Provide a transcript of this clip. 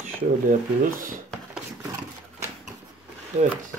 Şöyle yapıyoruz. Evet.